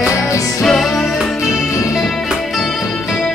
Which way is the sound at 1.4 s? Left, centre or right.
Left.